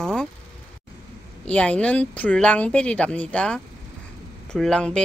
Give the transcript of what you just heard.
이 아이는 블랑베리랍니다.